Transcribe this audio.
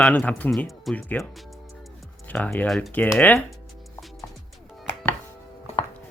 많은 단풍잎 보여줄게요. 자, 얇게.